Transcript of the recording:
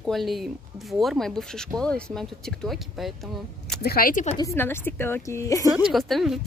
Школьный двор моей бывшей школы. Снимаем тут тиктоки, поэтому Заходите, подписывайтесь на наши тиктоки. Ссылочку оставим в